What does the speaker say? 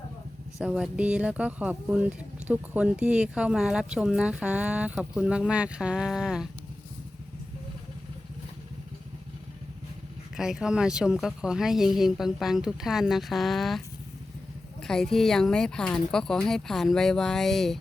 สวัสดีแล้วก็ขอบคุณทุกคนที่เข้ามารับชมนะคะ ขอบคุณมากๆค่ะ ใครเข้ามาชมก็ขอให้เฮงๆปังๆทุกท่านนะคะ ใครที่ยังไม่ผ่านก็ขอให้ผ่านไวๆ